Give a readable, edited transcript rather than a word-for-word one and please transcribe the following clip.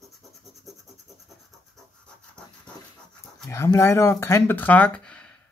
Wir haben leider keinen Betrag.